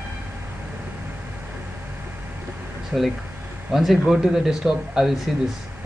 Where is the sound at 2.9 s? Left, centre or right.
Centre.